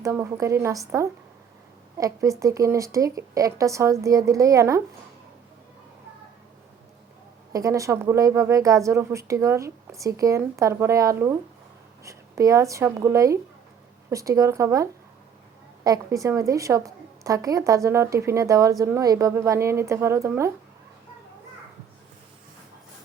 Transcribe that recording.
একদম উপকারী নাস্তা। এক piece chicken stick, একটা সস দিয়ে দিলেই আনা। এখানে সবগুলোই পাবে, গাজরও পুষ্টিকর, চিকেন, তারপরে আলু, পেঁয়াজ, সবগুলোই পুষ্টিকর খাবার। এক পিসের মধ্যেই সব থাকে, তার জন্য টিফিনে দেওয়ার জন্য এইভাবে বানিয়ে নিতে পারো তোমরা।